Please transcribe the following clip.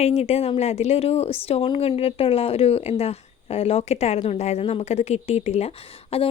കഴിഞ്ഞിട്ട് നമ്മൾ അതിലൊരു സ്റ്റോൺ കൊണ്ടിട്ടുള്ള ഒരു ലോക്കറ്റായിരുന്നു ഉണ്ടായത്. നമുക്കത് കിട്ടിയിട്ടില്ല. അത്.